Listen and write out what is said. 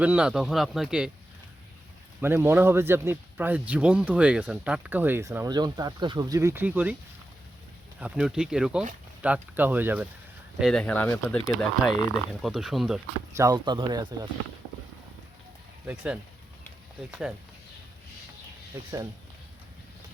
না, তখন আপনাকে মানে মনে হবে যে আপনি প্রায় জীবন্ত হয়ে গেছেন, টাটকা হয়ে গেছেন। আমরা যখন টাটকা সবজি বিক্রি করি, আপনিও ঠিক এরকম টাটকা হয়ে যাবেন। এই দেখেন, আমি আপনাদেরকে দেখাই, এই দেখেন কত সুন্দর চালতা ধরে আছে গাছে, দেখছেন দেখছেন দেখছেন?